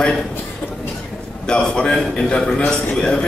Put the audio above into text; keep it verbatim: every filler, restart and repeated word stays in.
The foreign entrepreneurs to avail.